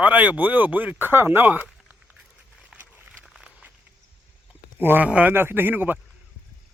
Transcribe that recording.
알아요, 뭐요, 뭐 이렇게 커, 안 나와. 와, 나 근데 휘는 거 봐.